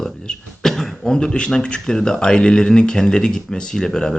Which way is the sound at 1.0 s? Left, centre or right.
Centre.